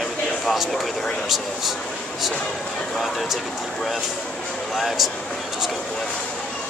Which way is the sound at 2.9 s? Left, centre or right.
Centre.